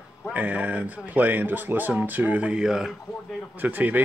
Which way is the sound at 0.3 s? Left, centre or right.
Centre.